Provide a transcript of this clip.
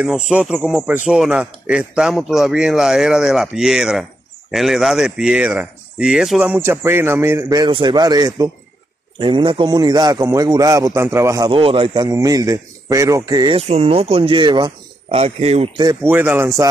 Nosotros como personas estamos todavía en la era de la piedra, en la edad de piedra. Y eso da mucha pena ver, observar esto en una comunidad como es Gurabo, tan trabajadora y tan humilde, pero que eso no conlleva a que usted pueda lanzar.